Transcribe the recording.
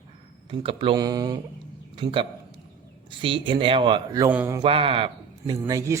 ถึงกับ CNL อ่ะลงว่า1ใน